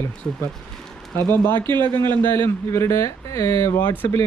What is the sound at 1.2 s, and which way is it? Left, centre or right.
Speech, left.